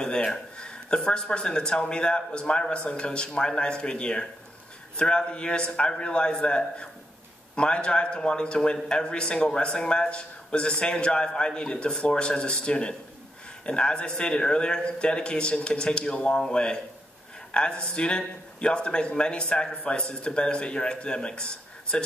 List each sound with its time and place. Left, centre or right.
0.0 s speech: centre